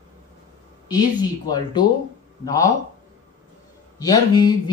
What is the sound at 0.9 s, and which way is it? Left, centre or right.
Speech, centre.